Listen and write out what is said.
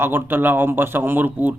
Agartala, Ambassa, Amarpur.